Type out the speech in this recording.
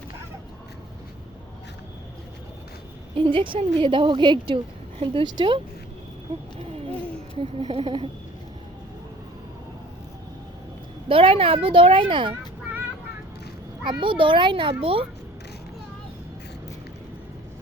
Injection দিয়ে দাও ওকে একটু, দুষ্টু। দৌড়ায় না আব্বু, দৌড়ায় না আব্বু, দৌড়ায় না আব্বু।